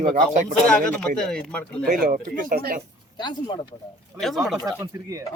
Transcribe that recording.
ಒಂದ್ಸರಿ ಆಗೋದು ಮತ್ತೆ ಇದ್ ಮಾಡ್ಕೊಳ್ಳಿ. 50,000. ಕ್ಯಾನ್ಸಲ್ ಮಾಡೋದು ಬೇಡ. ಕ್ಯಾನ್ಸಲ್ ಮಾಡೋದು ಬೇಡ. ತಿರುಗಿ.